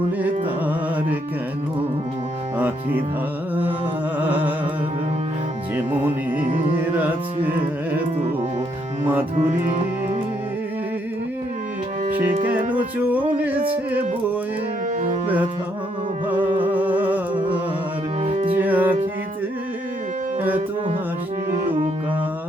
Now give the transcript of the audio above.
তার কেন আঁখি ধার? যে মনের আছে এত মাধুরী, সে কেন চলেছে বয়ে ব্যথা ভার? যে আখিতে এত হাসি লুকায়।